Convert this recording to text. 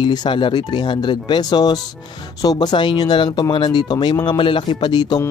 Salary 300 pesos. So basahin nyo na lang itong mga nandito. May mga malalaki pa ditong